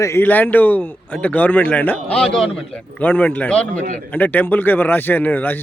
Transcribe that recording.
ఈ ల్యాండ్ అంటే government land? Government land. Government land. Government land. అంటే టెంపుల్కి ఏమైనా రాసి.